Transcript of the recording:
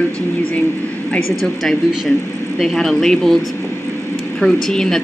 Protein using isotope dilution. They had a labeled protein that